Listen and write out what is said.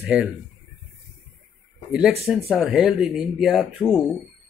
Held. Elections are held in India through